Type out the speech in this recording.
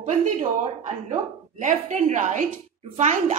Open the door and look left and right to find